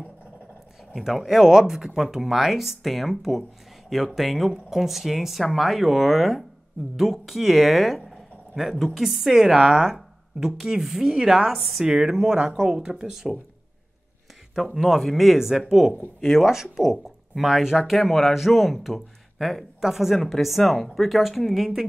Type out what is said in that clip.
Então, é óbvio que quanto mais tempo eu tenho consciência maior do que é, né, do que será, do que virá a ser morar com a outra pessoa. Então, 9 meses é pouco? Eu acho pouco. Mas já quer morar junto? Né? Tá fazendo pressão? Porque eu acho que ninguém tem